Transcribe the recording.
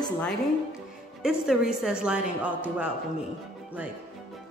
Lighting, it's the recessed lighting all throughout for me. Like,